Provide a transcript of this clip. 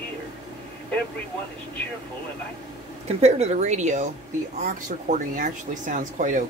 Everyone is cheerful and I... Compared to the radio, the aux recording actually sounds quite okay.